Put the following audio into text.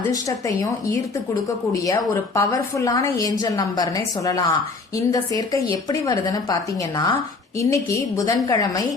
அதிர்ஷ்டத்தையும் ஈர்த்து கொடுக்கக்கூடிய ஒரு பவர்ஃபுல்லான ஏஞ்சல் நம்பர்னே சொல்லலாம். இந்த சேர்க்கை எப்படி வருதுன்னு பாத்தீங்கன்னா, இன்னைக்கு புதன்கிழமை.